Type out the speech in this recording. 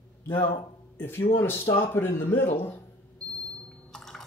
Now, if you want to stop it in the middle,